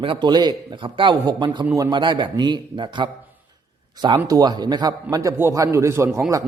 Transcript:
ไหมครับตัวเลขนะครับ9 6มันคำนวณมาได้แบบนี้นะครับ3ตัวเห็นไหมครับมันจะพัวพันอยู่ในส่วนของหลัก